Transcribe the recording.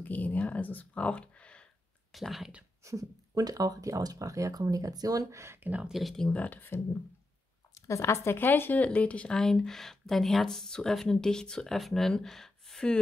Gehen. Ja? Also es braucht Klarheit und auch die Aussprache, ja, Kommunikation, genau, die richtigen Wörter finden. Das Ass der Kelche lädt dich ein, dein Herz zu öffnen, dich zu öffnen für